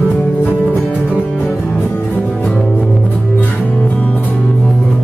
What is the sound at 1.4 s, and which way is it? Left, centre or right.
Music, centre.